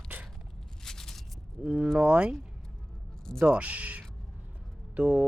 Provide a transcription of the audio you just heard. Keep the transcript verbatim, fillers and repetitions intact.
নয়, দশ। তো।